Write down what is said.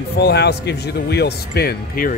Full house gives you the wheel spin, period.